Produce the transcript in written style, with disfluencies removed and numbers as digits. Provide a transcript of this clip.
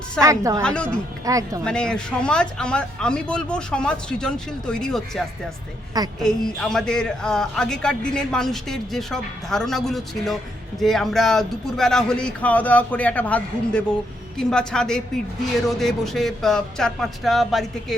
ভালো দিক। মানে সমাজ, আমি বলবো সমাজ সৃজনশীল তৈরি হচ্ছে আস্তে আস্তে। এই আমাদের আগেকার দিনের মানুষদের যেসব ধারণাগুলো ছিল যে আমরা দুপুরবেলা হলেই খাওয়া দাওয়া করে একটা ভাত ঘুম দেবো, কিংবা ছাদে পিঠ দিয়ে রোদে বসে 4-5টা বাড়ি থেকে।